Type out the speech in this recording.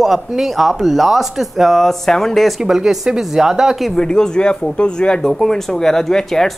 अपनी आप last 7 days की बल्कि इससे भी ज़्यादा की वीडियोस जो है, फ़ोटोज़ जो है, डॉक्यूमेंट्स वगैरह जो है, चैट्स।